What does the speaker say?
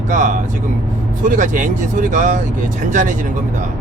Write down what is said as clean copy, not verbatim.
지금 소리가 이제 엔진 소리가 이게 잔잔해지는 겁니다.